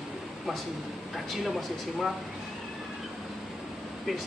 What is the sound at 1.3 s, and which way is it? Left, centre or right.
Speech, centre.